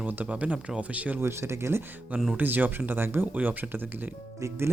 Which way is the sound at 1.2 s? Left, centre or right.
Right.